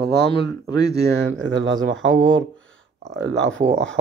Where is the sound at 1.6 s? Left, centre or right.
Right.